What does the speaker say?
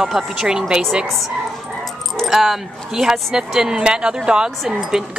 Puppy Training Basics. He has sniffed and met other dogs and